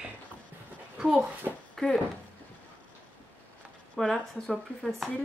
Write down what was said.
Pour que voilà, ça soit plus facile.